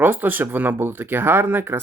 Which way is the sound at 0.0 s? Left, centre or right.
Right.